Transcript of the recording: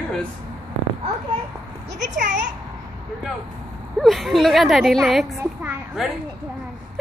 Is. Okay, you can try it. Here we go. Look at Daddy legs. Next time. Ready?